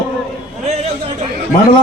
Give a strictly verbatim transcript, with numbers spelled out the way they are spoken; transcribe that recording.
మండల.